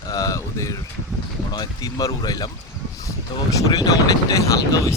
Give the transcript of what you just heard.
ওদের মনে হয় তিনবার উড়াইলাম। তো শরীরটা অনেকটাই হালকা হয়েছে।